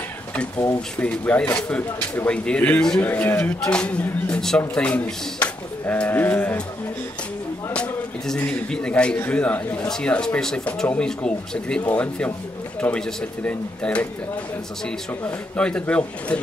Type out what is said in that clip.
Good balls with either foot, for wide areas, and sometimes he doesn't need to beat the guy to do that, and you can see that especially for Tommy's goal. It's a great ball in for him. Tommy just had to then direct it, as I say. So no, he did well. He did.